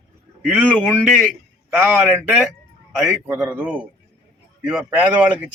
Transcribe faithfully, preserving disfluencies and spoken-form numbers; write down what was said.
ఇల్లు ఉండి కావాలంటే అది కుదరదు. ఇవ పేదవాళ్ళకి.